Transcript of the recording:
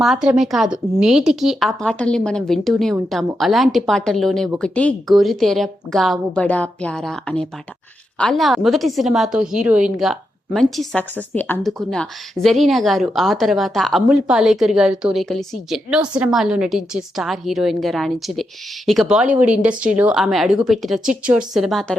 మాత్రమే కాదు, నేటికి ఆ పాటల్ని మనం వింటూనే ఉంటాము. అలాంటి పాటల్లోనే ఒకటి గోరితేర గావు బడా ప్యారా అనే పాట. అలా మొదటి సినిమాతో హీరోయిన్ గా మంచి సక్సెస్ ని అందుకున్న జరీనా గారు ఆ తర్వాత అమోల్ పాలేకర్ గారితోనే కలిసి ఎన్నో సినిమాల్లో నటించి స్టార్ హీరోయిన్ గా రాణించింది. ఇక బాలీవుడ్ ఇండస్ట్రీలో ఆమె అడుగుపెట్టిన చిట్చోర్ సినిమా.